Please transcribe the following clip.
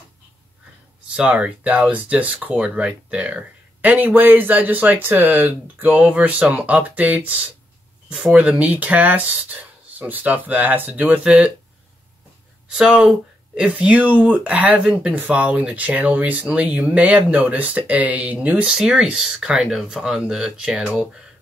Sorry, that was Discord right there. Anyways, I'd just like to go over some updates for the MeeCast, some stuff that has to do with it. So, if you haven't been following the channel recently, you may have noticed a new series kind of on the channel.